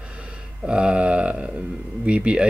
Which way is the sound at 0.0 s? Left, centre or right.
Centre.